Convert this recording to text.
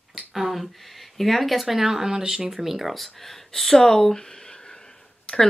If you haven't guessed by now, I'm auditioning for Mean Girls. So, currently.